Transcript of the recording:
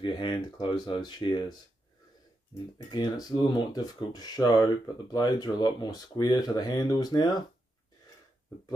Your hand to close those shears. And again, it's a little more difficult to show, but the blades are a lot more square to the handles now. The